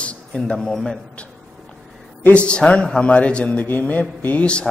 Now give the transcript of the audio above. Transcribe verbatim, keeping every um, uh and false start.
In the moment. इस क्षण हमारे जिंदगी में पीस।